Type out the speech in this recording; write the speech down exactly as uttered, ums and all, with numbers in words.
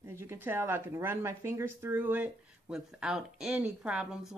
As you can tell, I can run my fingers through it without any problems.